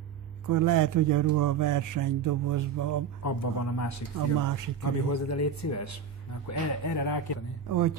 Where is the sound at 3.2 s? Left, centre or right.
Left.